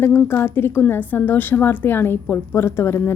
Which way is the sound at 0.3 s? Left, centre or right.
Left.